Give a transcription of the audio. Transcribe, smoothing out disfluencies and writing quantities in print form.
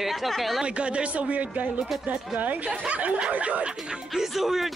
Okay, oh my God, there's a weird guy. Look at that guy. Oh my God, he's a weird.